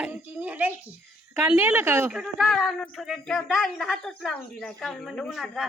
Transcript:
ती नेलंय की. काल नेलं का हो? किलो डाळ आणून ठेवले, त्या डाळीला हातच लावून दिलाय. काल म्हणजे उन्हात.